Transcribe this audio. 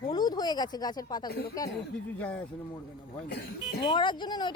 হলুদ হয়ে গেছে গাছের পাতাগুলো কেন? কিছু যায় আসে না, মরবে না, ভয় নেই। মরার জন্য নয়।